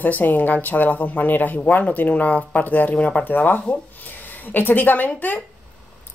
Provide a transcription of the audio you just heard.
Se engancha de las dos maneras igual, no tiene una parte de arriba y una parte de abajo. Estéticamente,